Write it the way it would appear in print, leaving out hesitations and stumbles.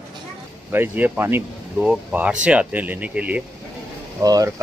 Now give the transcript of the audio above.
Guys ये पानी लोग बाहर से आते हैं लेने के लिए और।